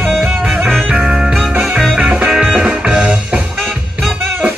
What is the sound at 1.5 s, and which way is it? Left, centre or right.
Music, right.